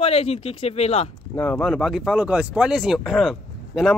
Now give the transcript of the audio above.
Spoilerzinho do que você fez lá. Não, mano, o bagulho falou, ó, spoilerzinho. Minha